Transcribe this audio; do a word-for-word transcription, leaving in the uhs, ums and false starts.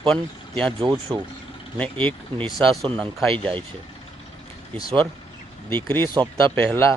પણ ત્યાં જોઉં છું ને એક નિસાસો નંખાઈ જાય છે. ઈશ્વર, દીકરી સોંપતા પહેલાં.